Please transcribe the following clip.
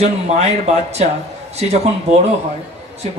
একজন মায়ের বাচ্চা সে যখন বড় হয়, সে।